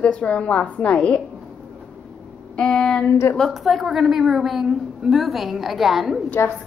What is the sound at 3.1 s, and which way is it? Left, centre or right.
Speech, left.